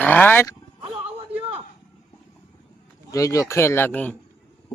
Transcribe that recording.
હા, જોજો ખેલ લાગે.